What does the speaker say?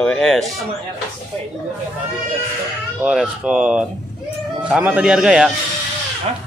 WS. Sama RSP juga kayak tadi. Oh, Red Spot. Sama tadi harga ya? Hah?